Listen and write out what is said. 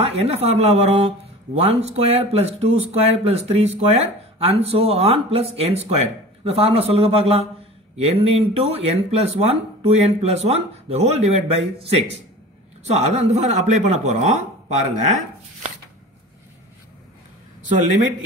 என்ன ஃபார்முலா வரும்? 1 square plus 2 square plus 3 square and so on plus n square. இந்த formula சொல்லுங்க பார்க்கலாம். N into n plus 1 2n plus 1 the whole divide by 6. So அதை அந்த apply பண்ண போறோம் பாருங்க. So limit.